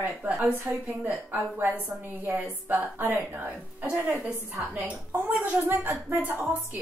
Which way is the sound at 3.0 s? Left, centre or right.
Right.